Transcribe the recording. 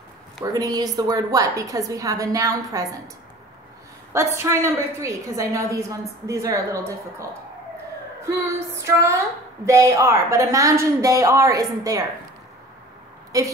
We're going to use the word what because we have a noun present. Let's try number 3 because I know these are a little difficult. Strong they are, but imagine they are isn't there. If